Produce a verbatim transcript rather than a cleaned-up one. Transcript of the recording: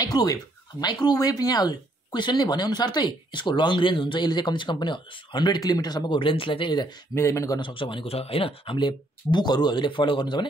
Microwave microwave यहाँ क्वेसनले भनेअनुसार चाहिँ यसको लङ रेन्ज हुन्छ। यसले चाहिँ कमसेकम पनि हन्ड्रेड किलोमिटरसम्मको रेन्जलाई चाहिँ यसले मेजरमेन्ट गर्न सक्छ भनेको छ, होइन? हामीले बुकहरू हजुरले फलो गर्नु छ भने।